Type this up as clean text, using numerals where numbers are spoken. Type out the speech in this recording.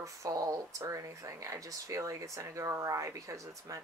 Fault or anything. I just feel like it's gonna go awry because it's meant